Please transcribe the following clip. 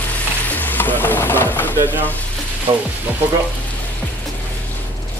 You about to flip that down? Oh, don't fuck up.